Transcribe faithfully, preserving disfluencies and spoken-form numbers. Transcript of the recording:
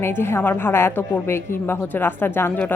যে হ্যাঁ আমার ভাড়া এত পড়বে কিংবা হচ্ছে রাস্তার যানজট।